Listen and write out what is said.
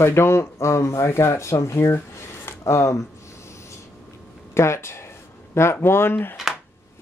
I don't, I got some here. Got not one,